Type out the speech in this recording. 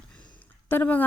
तर बघा.